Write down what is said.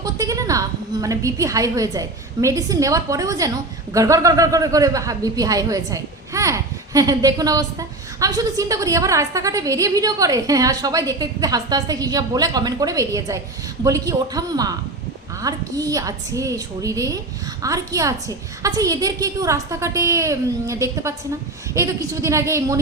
করতে গেলে না মানে বিপি হাই হয়ে যায়, মেডিসিন নেওয়ার পরেও যেন গড়গড় গড়গড় করে করে বিপি হাই হয়ে যায়। হ্যাঁ, দেখুন অবস্থা। আমি শুধু চিন্তা করি আবার রাস্তাঘাটে বেরিয়ে ভিডিও করে, হ্যাঁ, আর সবাই দেখতে দেখতে হাসতে হাসতে হিসাব বলে কমেন্ট করে বেরিয়ে যায়। বলি কি ওঠাম মা, আর কি আছে শরীরে, আর কি আছে? আচ্ছা, এদেরকে কেউ রাস্তাঘাটে দেখতে পাচ্ছে না? এই তো কিছুদিন আগে এই।